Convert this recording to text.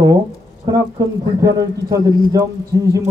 크나큰 불편을 끼쳐드린 점 진심으로.